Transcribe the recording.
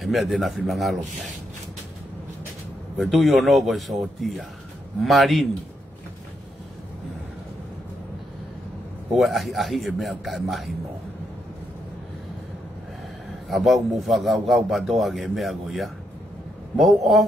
He meʻa te na finangalo ki ai. Ko e Tuʻi Ono ko e sōtia. Malini. ʻOua ʻe ʻahiʻahi e meʻa taʻemahino. Kapau mou fakakaukau PATOA ki he meʻa ko ia, mou ʻofa.